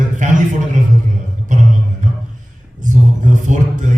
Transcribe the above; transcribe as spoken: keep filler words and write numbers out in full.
Family photographer ಅಪ್ಪ ನಾನು. So ಇದು ಫೋರ್ತ್.